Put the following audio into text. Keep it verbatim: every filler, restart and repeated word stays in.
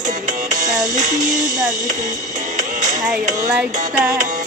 Now look at you, now look at you. How you like that?